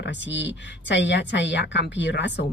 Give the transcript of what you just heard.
rajī, jaya jaya gambhīrasombhī